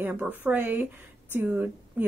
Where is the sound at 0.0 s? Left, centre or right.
Right.